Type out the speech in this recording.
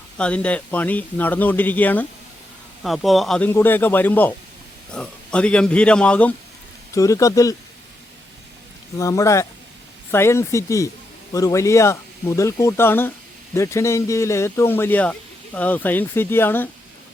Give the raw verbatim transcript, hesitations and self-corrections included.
അതിന്റെ പണി നടന്നുകൊണ്ടിരിക്കുകയാണ്. അപ്പോൾ അതും കൂടെയൊക്കെ വരുമ്പോൾ അതിഗംഭീരമാകും. ചുരുക്കത്തിൽ നമ്മുടെ സയൻസ് സിറ്റി ഒരു വലിയ മുതൽക്കൂട്ടാണ്. ദക്ഷിണേന്ത്യയിലെ ഏറ്റവും വലിയ ആ, സയൻസ് സിറ്റിയാണ്.